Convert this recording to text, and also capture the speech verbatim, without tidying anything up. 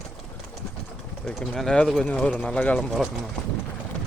இதுக்கு மேலேயாவது கொஞ்சம் ஒரு நல்ல காலம் பிறக்குமா?